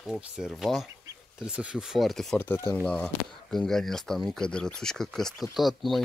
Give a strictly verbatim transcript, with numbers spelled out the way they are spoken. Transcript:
observa. Trebuie să fiu foarte, foarte atent la gângania asta mică de rățușcă, că stă tot numai.